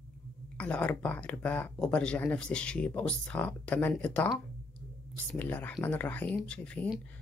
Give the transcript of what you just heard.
على 4 ارباع، وبرجع نفس الشي بقصها 8 قطع. بسم الله الرحمن الرحيم. شايفين؟